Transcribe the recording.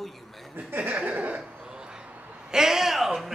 You, man. Oh, hell no.